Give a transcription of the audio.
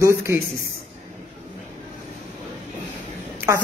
Those cases.